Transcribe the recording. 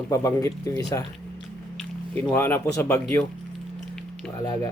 Magpabanggit yung isa. Kinuha na po sa Bagyo. Mga alaga.